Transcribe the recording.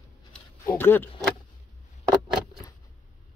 All good.